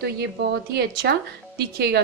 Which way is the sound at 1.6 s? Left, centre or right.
Right.